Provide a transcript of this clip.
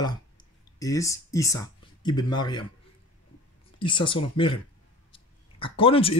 Is Isa ibn Maryam, Isa son of Mary. According to